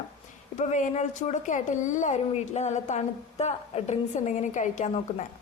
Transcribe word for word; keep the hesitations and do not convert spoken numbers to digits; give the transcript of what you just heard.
ഇപ്പോൾ വേനൽ ചൂടൊക്കെ ആയിട്ട് എല്ലാവരും വീട്ടിൽ നല്ല തണുത്ത ഡ്രിങ്ക്സ് എന്തെങ്കിലും കഴിക്കാൻ നോക്കുന്നത്.